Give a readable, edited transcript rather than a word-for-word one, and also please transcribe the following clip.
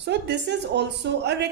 So this is also a